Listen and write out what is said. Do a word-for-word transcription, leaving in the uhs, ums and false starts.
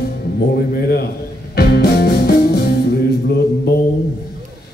I'm only made out of flesh, blood, and bone.